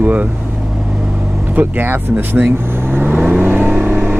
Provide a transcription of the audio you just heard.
To put gas in this thing.